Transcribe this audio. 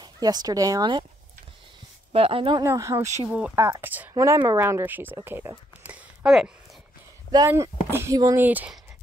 Yesterday on it. But I don't know how she will act. When I'm around her, she's okay though. Okay, then you will need